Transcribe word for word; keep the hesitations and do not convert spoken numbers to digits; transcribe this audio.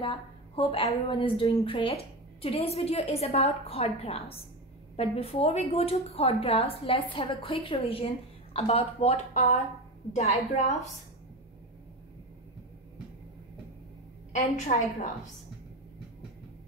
Hope everyone is doing great. Today's video is about chord graphs. But before we go to chord graphs, let's have a quick revision about what are digraphs and trigraphs.